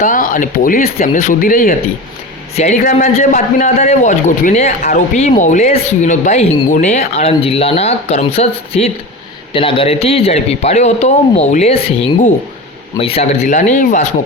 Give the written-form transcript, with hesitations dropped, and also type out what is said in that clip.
અને પોલીસ તેમને શોધી રહી હતી. સીઆઈડી ક્રાઇમ બ્રાન્ચે બાતમીના આધારે વોચ ગોઠવીને આરોપી મૌલેશ વિનોદભાઈ હિંગુને આણંદ જિલ્લાના કરમસદ સ્થિત તેના ઘરેથી ઝડપી પાડ્યો હતો. મૌલેશ હિંગુ મહીસાગર જિલ્લાની વાસ્મો.